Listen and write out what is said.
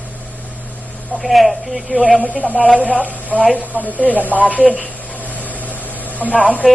โอเค PQM เมื่อกี้ทำได้แล้วนะครับ Price Quantity กับ Margin คำถามคือ